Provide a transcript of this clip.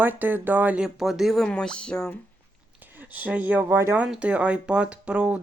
Давайте далі подивимося. Ще є варіанти iPad Pro.